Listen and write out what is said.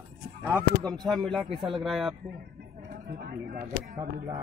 आपको गमछा मिला, कैसा लग रहा है आपको? मिला, गमछा मिला।